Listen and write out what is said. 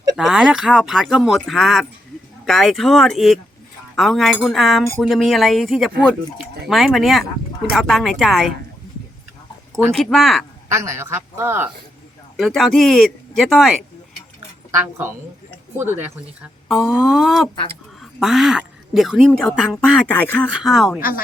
ตายแล้วข้าวผัดก็หมดหาดไก่ทอดอีก เอาไงคุณอาม คุณจะมีอะไรที่จะพูดไหมวันเนี้ย คุณจะเอาตังค์ไหนจ่าย คุณคิดว่า ตั้งไหนแล้วครับ ก็ หรือจะเอาที่เจ๊ต้อย ตั้งของผู้ดูแลคนนี้ครับ อ๋อ ป้า เด็กคนนี้มันจะเอาตังค์ป้าจ่ายค่าข้าวเนี่ย อะไร